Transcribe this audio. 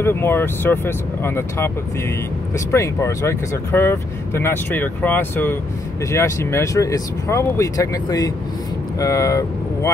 Bit more surface on the top of the spraying bars, right? Because they're curved, they're not straight across. So if you actually measure it, it's probably technically